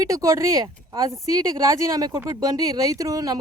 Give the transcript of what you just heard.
Seat ಕೊಡ್ರಿ, ಆ ಸೀಟಿಗೆ ರಾಜೀನಾಮೆ ಕೊಟ್ಬಿಟ್ಟು ಬನ್ನಿರಿ. ರೈತರು ನಮ್ಗೆ.